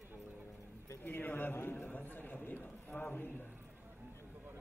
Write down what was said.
Qui est né en avril, le 25 avril, fin avril.